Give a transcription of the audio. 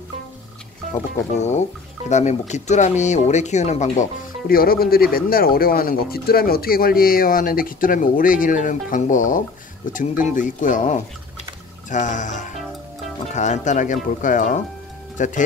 거북거북. 그 다음에 뭐 귀뚜라미 오래 키우는 방법, 우리 여러분들이 맨날 어려워하는 거, 귀뚜라미 어떻게 관리해요 하는데 귀뚜라미 오래 기르는 방법 뭐 등등도 있고요. 자, 간단하게 한번 볼까요? 자,